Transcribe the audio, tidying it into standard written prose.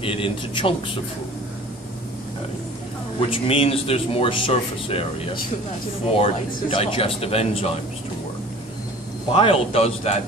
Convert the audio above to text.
It into chunks of food, okay? Which means there's more surface area for digestive enzymes to work. Bile does that.